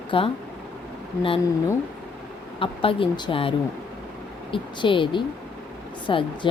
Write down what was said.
నన్ను అప్పగించారు. ఇచ్చేది సజ్జ.